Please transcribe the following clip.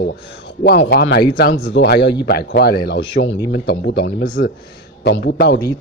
万华买一张纸都还要100块嘞，老兄，你们懂不懂？你们是懂不到底。